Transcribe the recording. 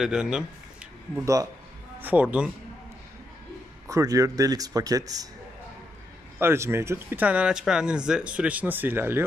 Döndüm. Burada Ford'un Courier Deluxe paket aracı mevcut. Bir tane araç beğendiğinizde süreç nasıl ilerliyor?